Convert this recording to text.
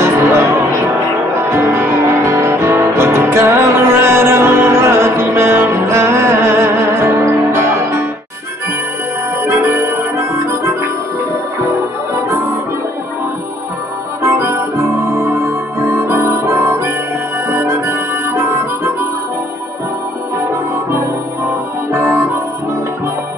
Long. But the Colorado Rocky Mountain High.